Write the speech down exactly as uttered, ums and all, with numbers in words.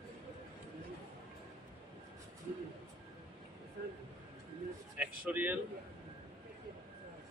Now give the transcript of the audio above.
একশো রিয়েল।